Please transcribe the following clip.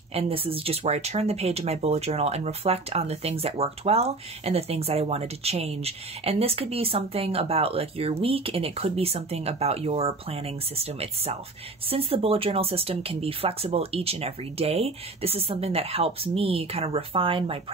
And this is just where I turn the page of my bullet journal and reflect on the things that worked well and the things that I wanted to change. And this could be something about like your week, and it could be something about your planning system itself. Since the bullet journal system can be flexible each and every day, this is something that helps me kind of refine my